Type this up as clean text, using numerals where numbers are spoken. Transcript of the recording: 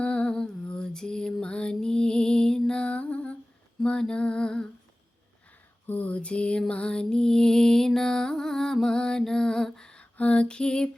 ও যে মানে না মানা, ও যে মানে না মানা, আঁখি।